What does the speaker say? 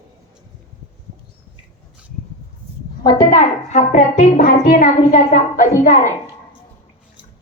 मतदान हा प्रत्येक भारतीय नागरिकाचा अधिकार आहे.